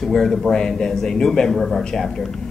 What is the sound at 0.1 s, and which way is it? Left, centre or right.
A man's voice, centre.